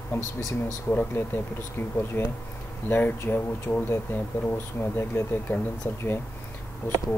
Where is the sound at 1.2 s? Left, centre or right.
Left.